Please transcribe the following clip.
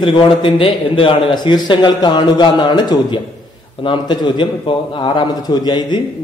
ത്രികോണത്തിന്റെ എന്ത് കാണുക? ശീർഷങ്ങൾ കാണുക എന്നാണ് ചോദ്യം. ഒന്നാമത്തെ ചോദ്യം. ഇപ്പോ ആറാമത്തെ ചോദ്യം ഇത്.